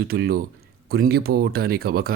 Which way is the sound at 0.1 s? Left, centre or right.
Right.